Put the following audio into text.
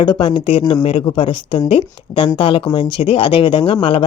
పనితీరును మెరుగుపరుస్తుంది, దంతాలకు మంచిది. అదేవిధంగా.